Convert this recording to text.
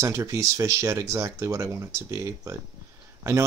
Centerpiece fish yet exactly what I want it to be, but I know.